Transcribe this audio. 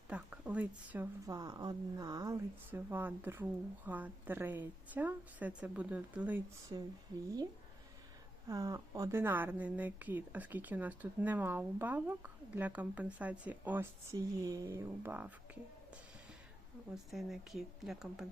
Так, лицьова одна, лицьова друга, третя. Все це будуть лицьові. Одинарний накид, оскільки у нас тут нема убавок, для компенсації ось цієї убавки. Ось цей накид для компенсації.